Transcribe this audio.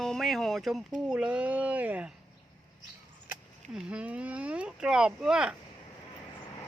ไม่ห่อชมพู่เลย อือหือกรอบด้วย